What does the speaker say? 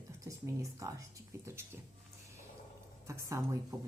Хтось мені скаже, ті квіточки. Так само і по.